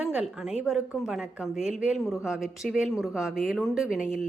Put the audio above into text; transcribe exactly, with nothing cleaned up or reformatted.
அனைவருக்கும் வணக்கம். வேல்வேல் முருகா, வெற்றிவேல் முருகா, வேலுண்டு வினையில்லை.